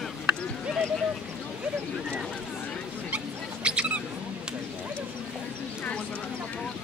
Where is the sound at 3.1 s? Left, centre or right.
Right.